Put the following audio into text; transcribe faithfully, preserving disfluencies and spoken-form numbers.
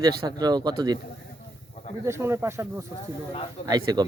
বিদেশ থাকলো কতদিন? বিদেশ মনে হয় পাঁচ সাত বছর ছিল। আইছে কবে?